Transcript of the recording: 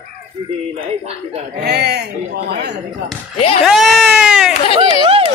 ဒီလေဒီက အေး။